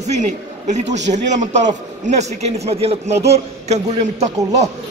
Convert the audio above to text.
اللي توجه لنا من طرف الناس اللي كاينين في مدينة الناظور، كنقول لهم اتقوا الله.